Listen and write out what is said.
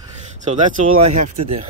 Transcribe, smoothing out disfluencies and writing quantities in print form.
So that's all I have to do.